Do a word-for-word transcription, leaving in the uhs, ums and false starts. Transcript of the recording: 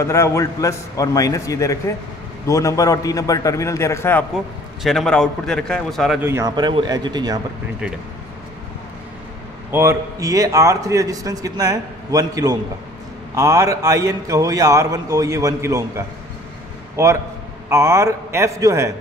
पंद्रह volt plus और minus ये दे रखे, दो नंबर और तीन नंबर टर्मिनल दे रखा है आपको, छः नंबर आउटपुट दे रखा है। वो सारा जो यहाँ पर है वो as it is यहाँ पर प्रिंटेड है। और ये are three resistance कितना है, one kilo ohm का। Are I N कहो या are one कहो, ये one kilo ohm का। और आर एफ जो है।